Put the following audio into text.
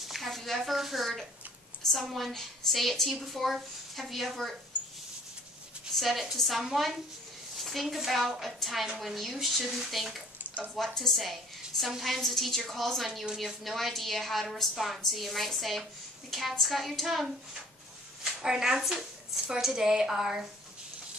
Have you ever heard someone say it to you before? Have you ever said it to someone? Think about a time when you shouldn't think of what to say. Sometimes a teacher calls on you and you have no idea how to respond, so you might say, "The cat's got your tongue." Our announcements for today are: